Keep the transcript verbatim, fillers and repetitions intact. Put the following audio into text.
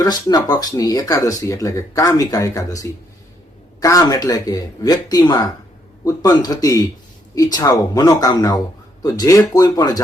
કૃષ્ણ પક્ષની એકાદશી એટલે કે કામિકા એકાદશી. કામ એટલે કે વ્યક્તિમાં ઉત્પન્ન થતી ઈચ્છાઓ, મનોકામનાઓ. તો જે કોઈ પણ.